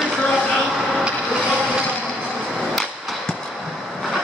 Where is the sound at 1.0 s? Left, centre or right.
Centre.